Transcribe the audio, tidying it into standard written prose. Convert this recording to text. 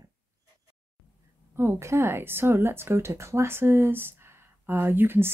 Okay, so let's go to classes. You can